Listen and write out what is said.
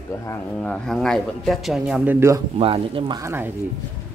Cửa hàng hàng ngày vẫn test cho anh em lên đường. Và những cái mã này thì